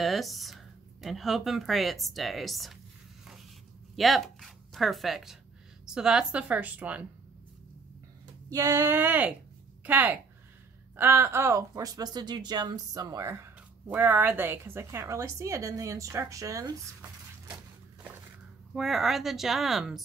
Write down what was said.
This and hope and pray it stays. Yep, perfect. So that's the first one. Yay! Okay. Oh, we're supposed to do gems somewhere. Where are they? Because I can't really see it in the instructions. Where are the gems?